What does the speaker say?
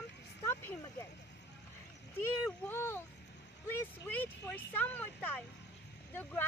Stop him again. Dear wolf, please wait for some more time. The